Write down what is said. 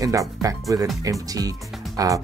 End up back with an empty